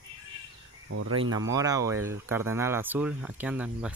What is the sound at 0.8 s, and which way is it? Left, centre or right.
Speech, right.